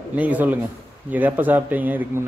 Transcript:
நீங்கள் சொல்லுங்கள், இது எப்போ சாப்பிட்டீங்க இதுக்கு முன்னே?